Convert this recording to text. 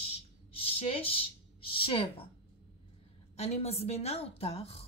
6, 7. אני מזמינה אותך.